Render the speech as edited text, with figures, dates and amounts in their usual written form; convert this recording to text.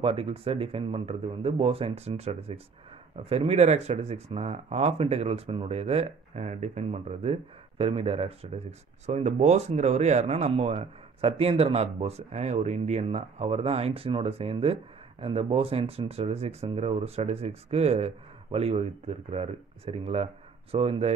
பார்ட்டிகிள்ஸை define பண்ணுறது வந்து Bose Einstein statistics. Fermi track ஸ்டாட்டிஸ்டிக்ஸ்னால் of integral ஸ்பின்னுடையதை define பண்ணுறது Fermi Dirac statistics. So இந்த போஸ்ங்கிறவர் யாருன்னா நம்ம சத்யேந்திரநாத் போஸ், ஒரு இந்தியன் தான். அவர் தான் ஐன்ஸ்டீனோட சேர்ந்து அந்த போஸ் ஐன்ஸ்டீன் ஸ்டாட்டிஸ்டிக்ஸுங்கிற ஒரு ஸ்டாட்டிஸ்டிக்ஸ்க்கு வழிவகுத்து இருக்கிறாரு. சரிங்களா? ஸோ இந்த